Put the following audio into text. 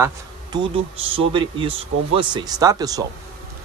Tudo sobre isso com vocês, tá, pessoal?